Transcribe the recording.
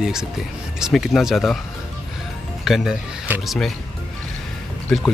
देख सकते हैं इसमें कितना ज़्यादा गंद है और इसमें बिल्कुल।